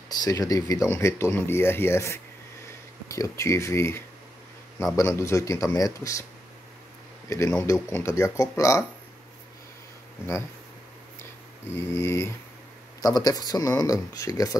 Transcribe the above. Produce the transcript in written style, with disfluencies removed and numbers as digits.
Seja devido a um retorno de RF que eu tive na banda dos 80 metros. Ele não deu conta de acoplar, né? E estava até funcionando, cheguei a fazer.